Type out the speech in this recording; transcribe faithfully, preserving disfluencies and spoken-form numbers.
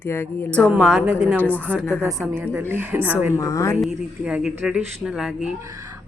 So ಮಾರನೇ ದಿನ ಮುಹೂರ್ತದ ಸಮಯದಲ್ಲಿ ನಾವೆಲ್ಲರೂ ಕೂಡ ಈ ರೀತಿಯಾಗಿ ಟ್ರೆಡಿಷ್ನಲ್ ಆಗಿ.